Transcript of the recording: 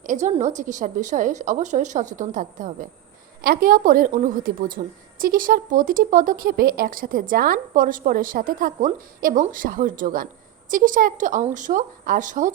এজন্য চিকিৎসার বিষয়ে অবশ্যই সচেতন থাকতে হবে। একে অপরের অনুভূতি বুঝুন। চিকিৎসার প্রতিটি পদক্ষেপে একসাথে যান, পরস্পরের সাথে থাকুন এবং সাহস যোগান। চিকিৎসা একটি অংশ আর সহজ।